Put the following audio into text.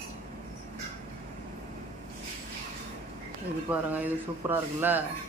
இது பாருங்கள், இது சூப்பராக இருக்குல்ல.